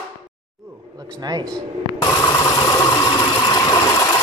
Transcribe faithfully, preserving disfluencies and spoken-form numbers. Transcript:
Ooh, looks nice.